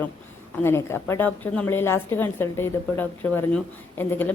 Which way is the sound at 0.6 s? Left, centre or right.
Centre.